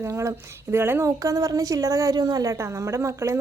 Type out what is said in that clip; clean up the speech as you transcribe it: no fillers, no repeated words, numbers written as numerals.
മൃഗങ്ങളും ഇതുകളെ നോക്കുക എന്ന് പറഞ്ഞാൽ ചില്ലറ കാര്യമൊന്നും അല്ല കേട്ടോ. നമ്മുടെ മക്കളെ.